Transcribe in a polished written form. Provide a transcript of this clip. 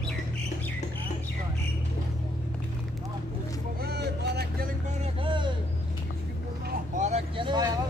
Barak gelin, barak, hey. Barak gelin.